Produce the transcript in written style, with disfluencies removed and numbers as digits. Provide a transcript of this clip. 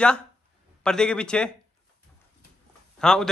जा पर्दे के पीछे। हाँ उधर।